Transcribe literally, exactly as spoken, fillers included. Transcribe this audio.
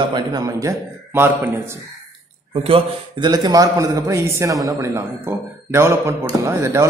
பாயிண்ட்டும் நம்ம இங்கே மார்க் பண்ணியாச்சு. ஓகேவா? இது எல்லாத்தையும் மார்க் பண்ணதுக்கப்புறம் ஈஸியாக நம்ம என்ன பண்ணிடலாம், இப்போ டெவலப்மெண்ட் போட்டுடலாம். இதை டெவலப்.